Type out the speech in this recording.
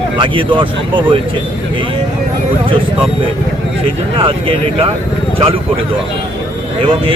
লাগিয়ে দেওয়া সম্ভব হয়েছে এই উচ্চ স্তম্ভে, সেই জন্য আজকের এটা চালু করে দেওয়া হলো। এবং এই